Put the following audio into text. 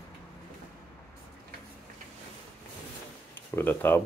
With a tub.